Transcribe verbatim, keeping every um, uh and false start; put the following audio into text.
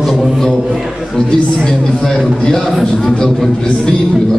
Quando moltissimi anni fa ero diacono, sono diventato poi presbitero.